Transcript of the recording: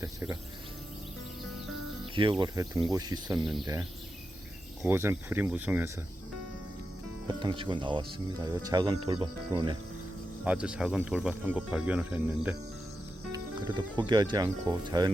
제가 기억을 해둔 곳이 있었는데 그곳은 풀이 무성해서 허탕치고 나왔습니다. 요 작은 돌밭 풀원에 아주 작은 돌밭 한 곳 발견을 했는데 그래도 포기하지 않고 자연.